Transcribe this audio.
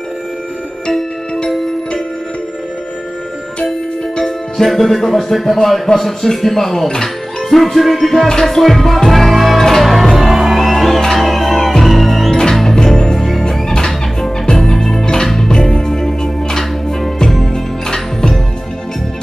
Chciałem dedykować ten kawałek waszym wszystkim mamom. Zróbcie wielki hałas dla swoich matek!